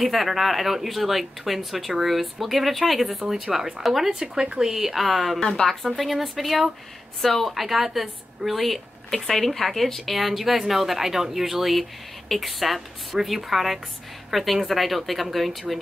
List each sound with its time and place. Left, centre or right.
0.0 s speech: centre
4.1 s speech: right; by 5.4 s centre
5.4 s a woman's voice: centre
5.9 s speech: centre